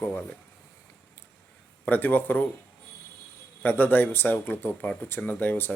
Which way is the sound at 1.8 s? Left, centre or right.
Left.